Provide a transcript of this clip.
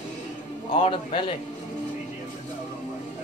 Oh, the belly.